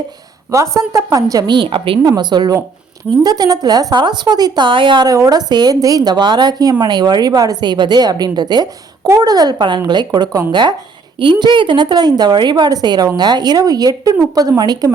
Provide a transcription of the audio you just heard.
வசந்த பஞ்சமி அப்படின்னு நம்ம சொல்லுவோம். இந்த தினத்தில் சரஸ்வதி தாயாரோட சேர்ந்து இந்த வாராகி அம்மனை வழிபாடு செய்வது அப்படின்றது கூடுதல் பலன்களை கொடுக்குங்க. இன்றைய தினத்தில் இந்த வழிபாடு செய்கிறவங்க இரவு 8:30 மணிக்கு.